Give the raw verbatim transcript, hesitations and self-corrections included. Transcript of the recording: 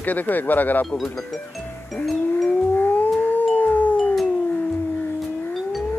के देखो एक बार अगर आपको कुछ लगता है।